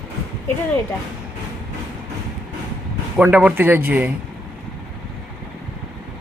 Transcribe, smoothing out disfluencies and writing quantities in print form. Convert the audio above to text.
এটা না এটা। কোনটা পড়তে চাইছে?